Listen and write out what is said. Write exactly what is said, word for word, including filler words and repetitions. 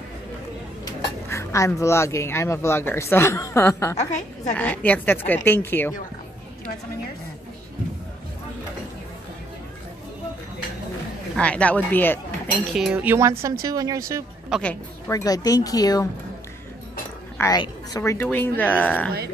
I'm vlogging. I'm a vlogger, so. Okay, is that good? Uh, yes, that's good. Okay. Thank you. You're welcome. Do you want some in yours? All right, that would be it. Thank you. You want some too in your soup? Okay, we're good. Thank you. All right, so we're doing the...